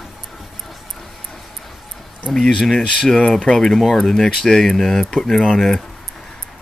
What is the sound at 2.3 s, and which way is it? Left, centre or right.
Speech, centre.